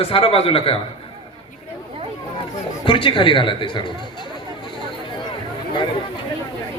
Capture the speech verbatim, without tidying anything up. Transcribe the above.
सारं बाजूला करा, खुर्ची खाली घाला ते सर्व.